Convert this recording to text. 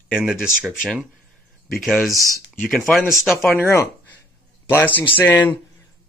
in the description because you can find this stuff on your own. Blasting sand,